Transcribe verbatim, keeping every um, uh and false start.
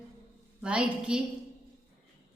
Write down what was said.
വാ, ഇരിക്കി.